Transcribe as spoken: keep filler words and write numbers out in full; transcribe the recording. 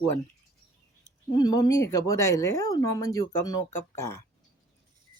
กวน มันบ่มีก็บ่ได้แหล้วเนาะ มันอยู่กับนกกับกา